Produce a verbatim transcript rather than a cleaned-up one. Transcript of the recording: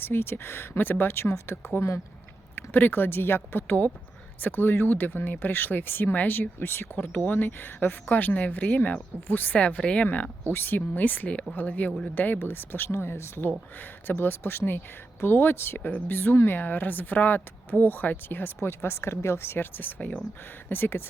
Світі. Ми це бачимо в такому прикладі, як потоп. Це коли люди, вони перейшли всі межі, усі кордони, в кожне время, в усе время, усі мысли в голові у людей були сплошное зло. Це було сплошний плоть, е, безумие, разврат, похоть, і Господь воскорбел в сердце своём. Наскільки це.